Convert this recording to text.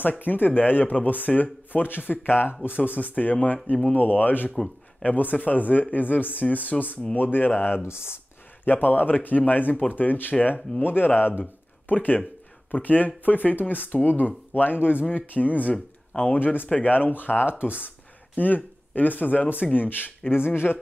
Essa quinta ideia para você fortificar o seu sistema imunológico é você fazer exercícios moderados. E a palavra aqui mais importante é moderado. Por quê? Porque foi feito um estudo lá em 2015, onde eles pegaram ratos e eles fizeram o seguinte: eles